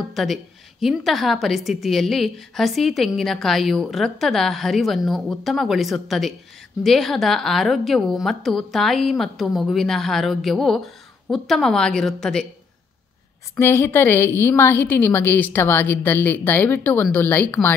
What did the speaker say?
ಇಂತಹ ಪರಿಸ್ಥಿತಿಯಲ್ಲಿ ಹಸಿ ತೆಂಗಿನಕಾಯಿಯು ರಕ್ತದ ಹರಿವನ್ನು ಉತ್ತಮಗೊಳಿಸುತ್ತದೆ. ದೇಹದ ಆರೋಗ್ಯವು ಮತ್ತು ತಾಯಿ ಮತ್ತು ಮಗುವಿನ ಆರೋಗ್ಯವು ಉತ್ತಮವಾಗಿರುತ್ತದೆ. ಸ್ನೇಹಿತರೆ, ಈ ಮಾಹಿತಿ ನಿಮಗೆ ಇಷ್ಟವಾಗಿದ್ದಲ್ಲಿ ದಯವಿಟ್ಟು ಒಂದು ಲೈಕ್ ಮಾಡಿ.